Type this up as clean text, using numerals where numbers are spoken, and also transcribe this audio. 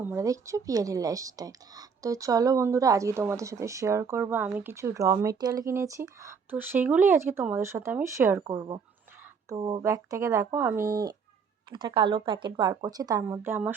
তোমরা দেখছো পিয়ালি লাইফস্টাইল। তো চলো বন্ধুরা, আজকে তোমাদের সাথে শেয়ার করব আমি কিছু র মেটেরিয়াল কিনেছি, তো সেগুলোই আজকে তোমাদের সাথে আমি শেয়ার করব। তো ব্যাগ থেকে দেখো আমি একটা কালো প্যাকেট বার করছি, তার মধ্যে আমার।